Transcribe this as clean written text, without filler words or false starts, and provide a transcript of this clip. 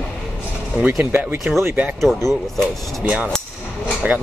And we can really backdoor do it with those, to be honest. I got